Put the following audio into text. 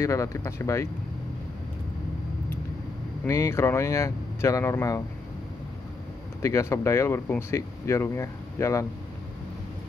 Relatif masih baik. Ini krononya jalan normal. Ketiga subdial berfungsi, jarumnya jalan.